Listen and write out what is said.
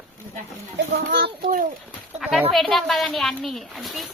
అక్కడ పెడదాం పదండి అన్ని. అది తీసి.